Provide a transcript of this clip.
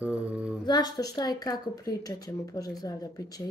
Zašto, šta i kako pričat ćemo, Bože zdravlja, bit će.